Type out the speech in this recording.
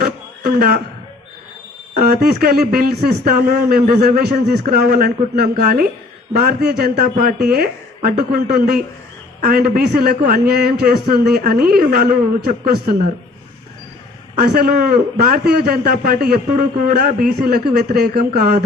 తీసుకెళ్ళి బిల్స్ ఇస్తాము, మేము రిజర్వేషన్ తీసుకురావాలనుకుంటున్నాం, కానీ భారతీయ జనతా పార్టీయే అడ్డుకుంటుంది అండ్ బీసీలకు అన్యాయం చేస్తుంది అని వాళ్ళు చెప్పుకొస్తున్నారు. అసలు భారతీయ జనతా పార్టీ ఎప్పుడూ కూడా బీసీలకు వ్యతిరేకం కాదు.